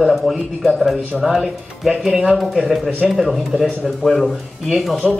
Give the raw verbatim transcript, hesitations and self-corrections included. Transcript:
De la política tradicionales, ya quieren algo que represente los intereses del pueblo y nosotros.